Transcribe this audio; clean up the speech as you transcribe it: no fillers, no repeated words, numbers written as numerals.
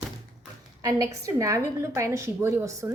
And next navy blue పైన shibori వస్తుంది.